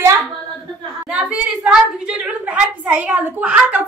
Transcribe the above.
Naafiir isla halka jooji cunug xaarkiisa ha iga hadla kuwa xaarka.